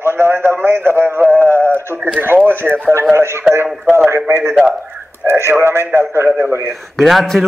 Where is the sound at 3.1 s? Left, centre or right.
Right.